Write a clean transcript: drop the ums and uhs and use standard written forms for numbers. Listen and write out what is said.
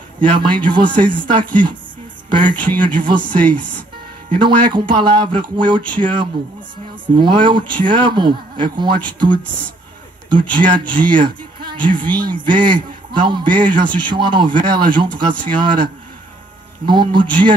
E a mãe de vocês está aqui, pertinho de vocês. E não é com palavra, com eu te amo. O eu te amo é com atitudes do dia a dia. De vir, ver, dar um beijo, assistir uma novela junto com a senhora. No dia